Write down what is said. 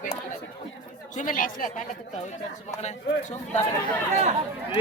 ಸುಮ್ಮನೆ.